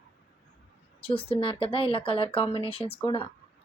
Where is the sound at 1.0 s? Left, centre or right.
Left.